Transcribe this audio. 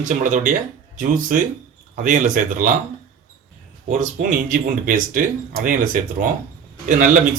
எலுமிச்சம்பழத்துடைய juice அதையும் இதில் சேர்த்துடலாம். ஒரு ஸ்பூன் இஞ்சி பூண்டு பேஸ்ட்டு அதையும் இதில் சேர்த்துருவோம். இது நல்லா மிக்ஸ்.